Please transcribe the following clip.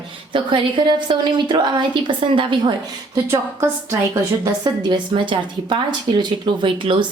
તો ખરેખર આપ સૌને મિત્રો આ માહિતી પસંદ આવી હોય તો ચોક્કસ ટ્રાય કરજો. 10 જ દિવસમાં 4થી 5 કિલો જેટલું વેઇટ લોસ.